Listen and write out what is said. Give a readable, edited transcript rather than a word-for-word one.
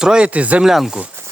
Строїти землянку.